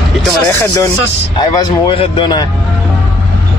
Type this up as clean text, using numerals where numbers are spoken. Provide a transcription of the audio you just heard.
Jy het hom reg gedoen. Sus. Hy was mooi gedoen, hy.